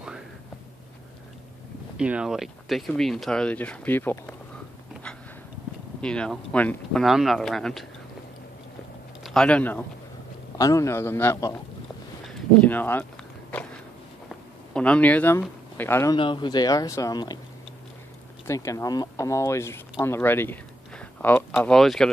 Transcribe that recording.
You know, like, they could be entirely different people. You know, when I'm not around. I don't know. I don't know them that well. You know, when I'm near them, like, I don't know who they are, so I'm like thinking I'm always on the ready. I've always got to.